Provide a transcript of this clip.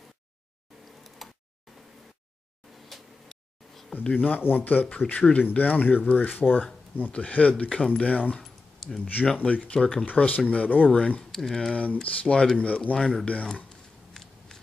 I do not want that protruding down here very far. I want the head to come down and gently start compressing that O-ring and sliding that liner down.